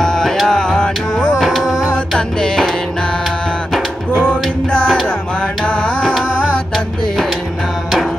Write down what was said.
ಯಾನೋ ತಂದೇನ Govinda Ramana ತಂದೇನ.